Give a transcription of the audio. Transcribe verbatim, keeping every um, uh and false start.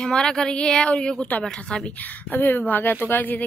हमारा घर ये है और ये कुत्ता बैठा था अभी अभी अभी भागा है। तो गाइस ये।